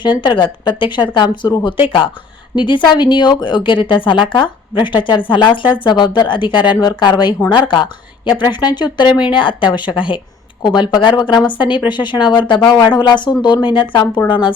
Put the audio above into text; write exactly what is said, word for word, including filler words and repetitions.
योजनेअंतर्गत प्रत्यक्षात काम सुरू होते का? निधीचा विनियोग योग्यरित्या झाला का? भ्रष्टाचार झाला असल्यास जबाबदार अधिकाऱ्यांवर कारवाई होणार का? या प्रश्नांची उत्तरे मिळणे अत्यावश्यक आहे. कोमल पगार व ग्रामस्थांनी प्रशासनावर दबाव वाढवला असून दोन महिन्यात काम पूर्ण न.